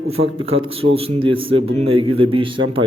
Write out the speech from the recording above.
Ufak bir katkısı olsun diye size bununla ilgili de bir işlem paylaşacağım.